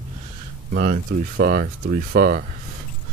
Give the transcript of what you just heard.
93535.